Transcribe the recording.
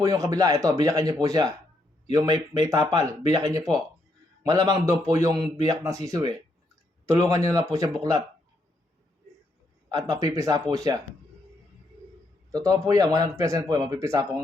Po yung kabila, ito, biyakin niyo po siya. Yung may tapal, biyakin niyo po. Malamang doon po yung biyak ng sisiw eh. Tulungan niyo na lang po siya buklat. At mapipisa po siya. Totoo po yan, 100% po yan, mapipisa po.